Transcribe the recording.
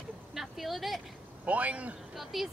Not feeling it? Boing! Got these.